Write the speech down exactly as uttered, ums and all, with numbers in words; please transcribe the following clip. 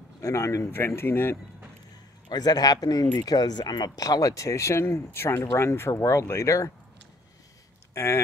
and I'm inventing it? Or is that happening because I'm a politician trying to run for world leader? And